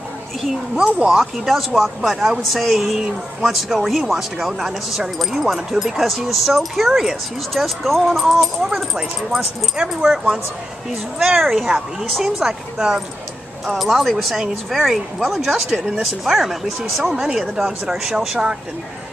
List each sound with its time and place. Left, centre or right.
0.7 s speech: centre
1.1 s a woman's voice: centre
13.7 s a woman's voice: centre